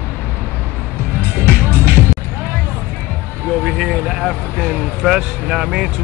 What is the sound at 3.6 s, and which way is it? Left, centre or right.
Vehicle, centre.